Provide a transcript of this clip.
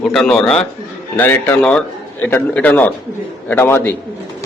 ওটা নর, হ্যাঁ, ডাইনেরটা নর, এটা এটা নর, এটা মাদি।